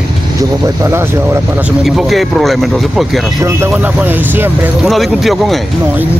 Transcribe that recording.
Yo voy para el palacio, ahora el palacio me ¿Y por qué hay problema entonces? ¿Por qué razón? Yo no tengo nada con él, siempre. ¿No ha discutido con él? No, y